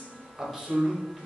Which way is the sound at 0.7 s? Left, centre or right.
Centre.